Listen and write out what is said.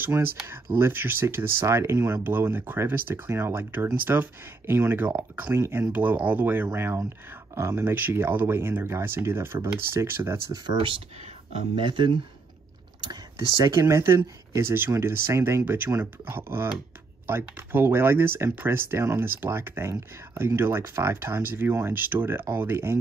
One is lift your stick to the side, and you want to blow in the crevice to clean out like dirt and stuff. And you want to go clean and blow all the way around, and make sure you get all the way in there, guys, and do that for both sticks. So that's the first method. The second method is that you want to do the same thing, but you want to like pull away like this and press down on this black thing. You can do it like 5 times if you want, and just do it at all the angles.